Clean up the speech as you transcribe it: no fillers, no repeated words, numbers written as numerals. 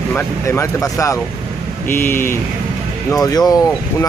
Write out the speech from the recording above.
El martes pasado y nos dio una